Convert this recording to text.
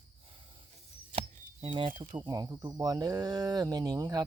แม่ๆ ทุกๆ หม่องทุกๆ บ่อนเด้อ แม่หนิงครับ